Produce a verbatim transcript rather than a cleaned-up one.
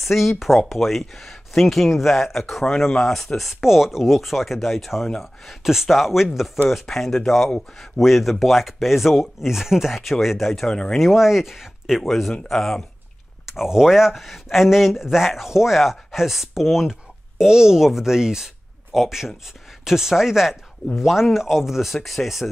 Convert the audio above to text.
See properly, thinking that a Chronomaster Sport looks like a Daytona. To start with, the first Panda dial with the black bezel isn't actually a Daytona anyway. It was um, a Heuer. And then that Heuer has spawned all of these options. To say that one of the successors